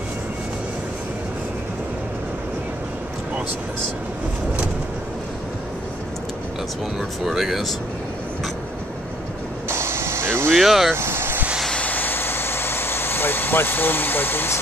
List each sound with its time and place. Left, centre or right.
7.0 s speech: centre
9.7 s vehicle: right
10.6 s speech: centre
11.0 s vehicle: right
11.7 s vehicle: left